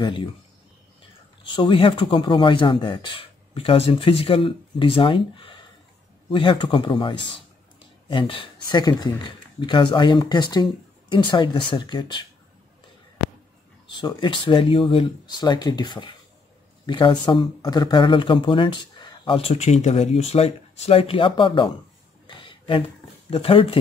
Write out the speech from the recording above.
Value. So we have to compromise on that, because in physical design we have to compromise. And second thing, because I am testing inside the circuit, so its value will slightly differ, because some other parallel components also change the value slightly up or down. And the third thing,